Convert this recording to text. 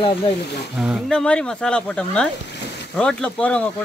இருந்தால் இழுக்கும். இந்த மாதிரி மசாலா போட்டோம்னா ரோட்டில் போகிறவங்க கூட.